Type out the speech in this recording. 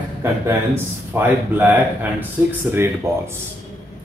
Contains 5 black and 6 red balls.